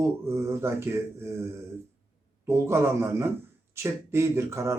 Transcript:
Buradaki dolgu alanlarının ÇED değildir kararı.